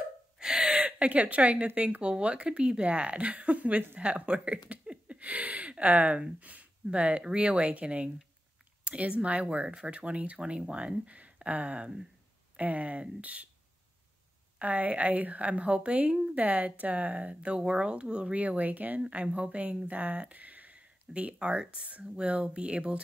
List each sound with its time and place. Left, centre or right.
0.4 s gasp: centre
0.8 s a woman's voice: right
6.4 s a sound: right
6.9 s a woman's voice: right
14.6 s a woman's voice: right
18.3 s a woman's voice: right